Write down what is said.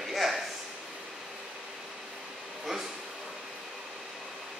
Yes. First.